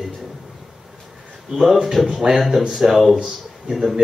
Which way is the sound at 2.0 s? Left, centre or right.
Centre.